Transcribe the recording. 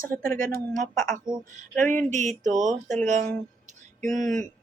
Sakit talaga ng mga paa ko. Alam mo yung dito, talagang yung.